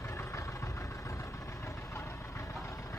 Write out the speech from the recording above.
(no speech)